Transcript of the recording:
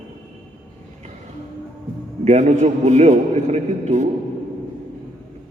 জ্ঞানযোগ বললেও এখানে কিন্তু